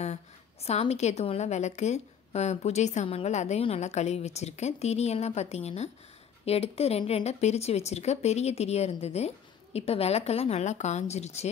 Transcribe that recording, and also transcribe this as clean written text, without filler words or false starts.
சாமிக்கு ஏற்றுவோம்ல விளக்கு, பூஜை சாமான்கள் அதையும் நல்லா கழுவி வச்சுருக்கேன். திரியெல்லாம் பார்த்திங்கன்னா எடுத்து ரெண்டு ரெண்டாக பிரித்து வச்சுருக்கேன். பெரிய திரியாக இருந்தது. இப்போ விளக்கெல்லாம் நல்லா காஞ்சிருச்சு.